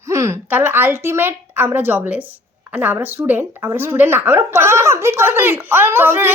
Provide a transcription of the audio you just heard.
কারণ আলটিমেট আমরা জবলেস না, আমরা স্টুডেন্ট, আমরা স্টুডেন্ট না, আমরা পড়াশোনা কমপ্লিট করে ফেলি। অলমোস্ট।